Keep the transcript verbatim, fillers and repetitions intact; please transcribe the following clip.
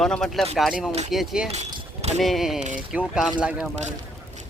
મતલબ ગાડીમાં મૂકીએ છીએ અને કેવું કામ લાગે અમારું.